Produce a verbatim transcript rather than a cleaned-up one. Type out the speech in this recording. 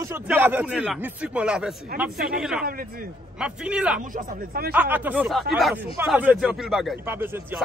Li averti, mystiquement l'averti. M'a fini là. M'a fini là. Ah, attention. Ça, ça veut dire pile bagay. Il pas besoin de dire.